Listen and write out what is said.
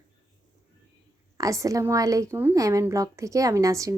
আসসালামু আলাইকুম, MN blog থেকে আমি নাসরিন।